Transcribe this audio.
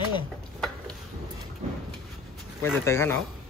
Quay từ từ hả nổ.